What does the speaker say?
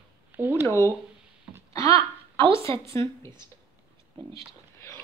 Uno. Ah, aussetzen. Mist. Ich bin nicht dran.